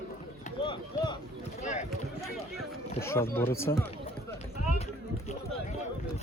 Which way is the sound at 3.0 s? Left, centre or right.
Centre.